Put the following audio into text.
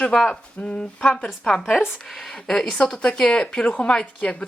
Używa Pampers Pampers i są to takie pieluchomajtki, jakby.